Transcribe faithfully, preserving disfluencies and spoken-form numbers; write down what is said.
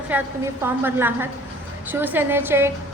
वर्षात तुम्ही फॉर्म भरला आहात. शिवसेनेचे.